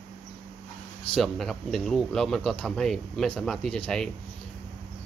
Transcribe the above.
เสื่อมนะครับ1ลูกแล้วมันก็ทำให้ไม่สามารถที่จะใช้